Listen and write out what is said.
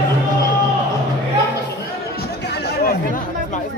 هنا.